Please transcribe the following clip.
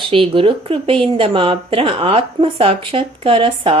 ಶ್ರೀ ಗುರುಕೃಪೆಯಿಂದ ಮಾತ್ರ ಆತ್ಮ ಸಾಕ್ಷಾತ್ಕಾರ.